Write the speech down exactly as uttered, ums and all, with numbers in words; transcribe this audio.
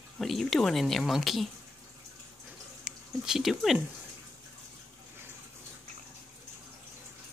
What are you doing in there, monkey? What you doing?